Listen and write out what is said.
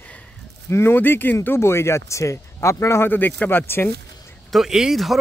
নদী কিন্তু বয়ে যাচ্ছে, আপনারা হয়তো দেখতে পাচ্ছেন। তো এই ধরনের।